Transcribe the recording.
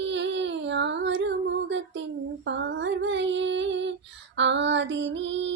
ஆறுமுகத்தின் பார்வையே, ஆதி.